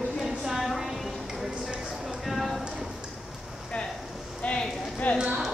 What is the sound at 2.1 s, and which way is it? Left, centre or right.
Clip-clop, centre.